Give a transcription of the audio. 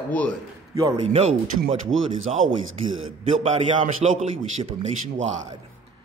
Wood. You already know too much wood is always good. Built by the Amish locally, we ship them nationwide.